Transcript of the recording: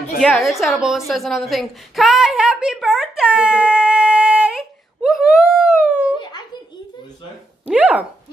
Yeah, it's edible. It says it on the thing. Kai, happy birthday! Woohoo! Wait, I can eat it? Yeah.